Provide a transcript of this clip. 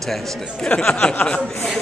Fantastic.